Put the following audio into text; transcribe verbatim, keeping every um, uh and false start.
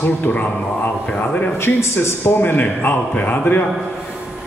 Kulturalno Alpe Adria. Čim se spomene Alpe Adria,